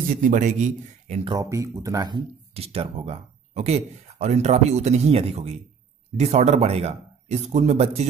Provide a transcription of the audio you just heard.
जितनी बढ़ेगी एंट्रोपी उतना ही डिस्टर्ब होगा। ओके, और एंट्रोपी उतनी ही अधिक होगी, डिसऑर्डर बढ़ेगा। स्कूल में बच्चे।